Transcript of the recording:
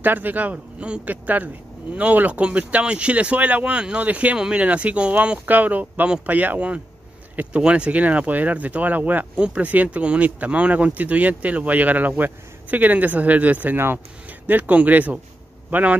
Tarde, cabrón, nunca es tarde. No los convirtamos en Chilezuela, weón. No dejemos, miren, así como vamos, cabros, vamos para allá, weón. Estos weones se quieren apoderar de toda la weá. Un presidente comunista más una constituyente los va a llegar a la weá. Se quieren deshacer del Senado, del Congreso. Van a